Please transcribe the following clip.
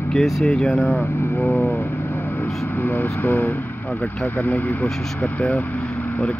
कैसे जो है ना वो उसको इकट्ठा करने की कोशिश करते हैं और।